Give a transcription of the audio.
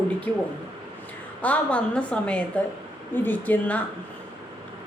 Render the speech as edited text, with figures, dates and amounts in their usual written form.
വന്നു. ആ വന്ന സമയത്ത് ഇരിക്കുന്ന.